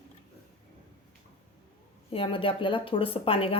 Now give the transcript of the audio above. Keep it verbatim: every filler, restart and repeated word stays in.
यामध्ये आपल्याला थोडंसं पाणी घाल.